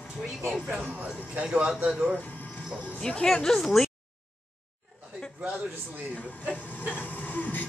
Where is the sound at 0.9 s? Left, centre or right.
Right.